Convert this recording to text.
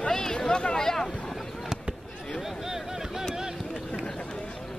Ahí, tócala ya.